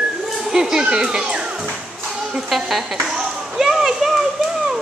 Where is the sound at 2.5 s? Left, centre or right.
Centre.